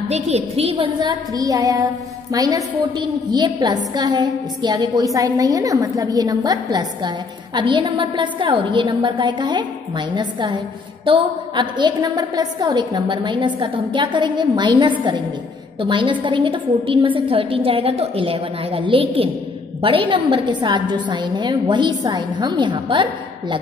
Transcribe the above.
देखिए 3 1 3 आया, -14 ये प्लस का है, इसके आगे कोई साइन नहीं है ना, मतलब ये नंबर प्लस का है। अब ये नंबर प्लस का और ये नंबर का है, माइनस का है। तो अब एक नंबर प्लस का और एक नंबर माइनस का, तो हम क्या करेंगे, माइनस करेंगे। तो माइनस करेंगे तो 14 में से 13 जाएगा तो 11 आएगा, लेकिन बड़े नंबर के साथ जो साइन है वही साइन हम यहाँ पर लगा।